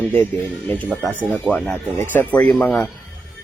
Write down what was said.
Din, medyo mataas din nakuha natin. Except for yung mga